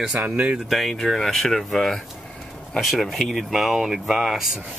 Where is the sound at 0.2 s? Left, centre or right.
Right.